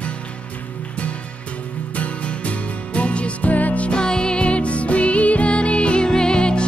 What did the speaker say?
Won't you scratch my ear, sweet Annie Rich?